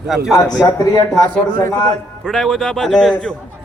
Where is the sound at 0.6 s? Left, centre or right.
Left.